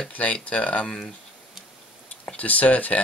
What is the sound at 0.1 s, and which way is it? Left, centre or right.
Speech, left.